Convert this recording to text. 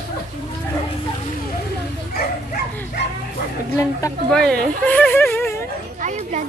Biglang takbo eh. Are you vlogging?